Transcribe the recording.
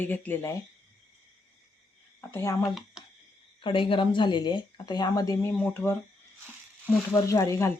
घेतलेला आहे. आता ह्यामध्ये कढई गरम झालेली आहे. आता ह्यामध्ये मी मूठभर ज्वारी घालते.